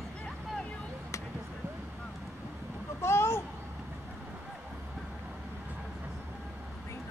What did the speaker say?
Op de bal!